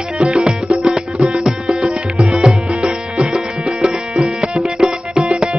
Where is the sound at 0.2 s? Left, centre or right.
Right.